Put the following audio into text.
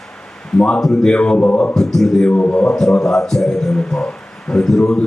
మాతృదేవోభవ, పితృదేవోభవ, తర్వాత ఆచార్య దేవోభవ. ప్రతిరోజు.